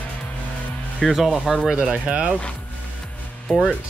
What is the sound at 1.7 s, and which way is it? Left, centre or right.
Speech, centre.